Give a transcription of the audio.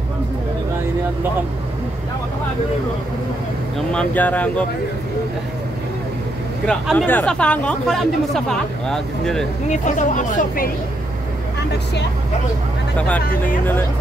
Maa ngi nii ak ndoxam. Ñoom Maam Jaara ngoog. Grand Amdi Moustapha Ngom, xool Amdi Moustapha. Waaw, gis nga de. Mu ngi photo ak soppe yi ànd ak Cheikh. Tapha Tine ngi ne le.